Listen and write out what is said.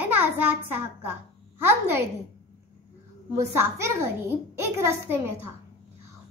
आज़ाद साहब का हमदर्दी। मुसाफिर गरीब एक रास्ते में था।